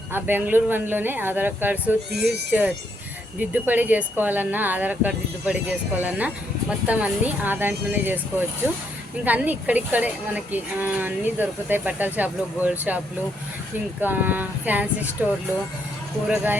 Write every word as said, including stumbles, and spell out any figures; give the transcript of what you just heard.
ఆ బెంగళూరు వన్లోనే ఆధార్ కార్డ్స్ తీర్చ దిద్దుపడి చేసుకోవాలన్నా, ఆధార్ కార్డు దిద్దుపడి చేసుకోవాలన్నా మొత్తం అన్నీ ఆ దాంట్లోనే చేసుకోవచ్చు. ఇంకా అన్నీ ఇక్కడిక్కడే మనకి అన్నీ దొరుకుతాయి. బట్టల షాపులు, గోల్డ్ షాపులు, ఇంకా ఫ్యాన్సీ స్టోర్లు, కూరగాయ.